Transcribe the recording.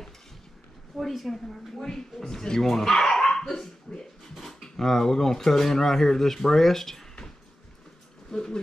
Woody's gonna come over here. You wanna? Lucy, quit. All right, we're gonna cut in right here to this breast. Look,